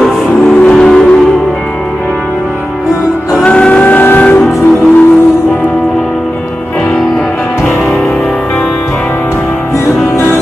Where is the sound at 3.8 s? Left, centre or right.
Left.